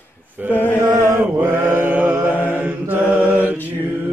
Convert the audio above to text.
Farewell and adieu.